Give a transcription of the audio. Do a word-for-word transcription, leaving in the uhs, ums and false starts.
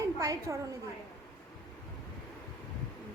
পায়ের চরণে দিয়ে দাও।